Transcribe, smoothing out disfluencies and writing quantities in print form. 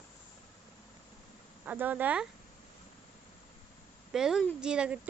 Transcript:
அதோட பெருஞ்சீரகத்தூள்.